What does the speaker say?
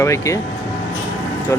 সবাইকে।